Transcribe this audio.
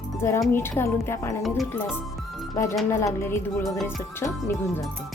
जरा मीठ घालून त्या पाण्याने धुतल्यास भाज्यांना लागलेली धूळ वगैरे स्वच्छ निघून जाते.